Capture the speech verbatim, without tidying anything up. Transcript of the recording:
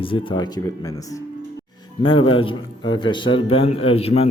Bizi takip etmeniz. Merhaba arkadaşlar, ben Ercüment.